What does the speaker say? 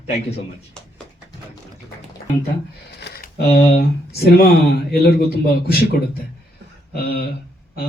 Thank you so much. ಅಂತ. Cinema ಎಲ್ಲರಿಗೂ ತುಂಬ ಖುಷಿ ಕೊಡುತ್ತೆ.